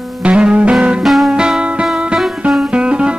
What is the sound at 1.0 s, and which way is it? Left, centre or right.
Music, centre.